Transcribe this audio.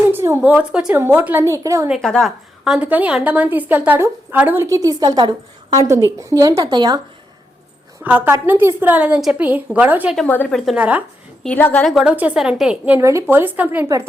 నుంచి నువ్వు మోసుకొచ్చిన మోట్లన్నీ ఇక్కడే ఉన్నాయి కదా, అందుకని అండమాన్ తీసుకెళ్తాడు, అడవులకి తీసుకెళ్తాడు అంటుంది. ఏంటత్తయ్య ఆ కట్నం తీసుకురాలేదని చెప్పి గొడవ చేయటం మొదలు పెడుతున్నారా? ఇలాగానే గొడవ చేశారంటే నేను వెళ్ళి పోలీస్ కంప్లైంట్ పెడతాను.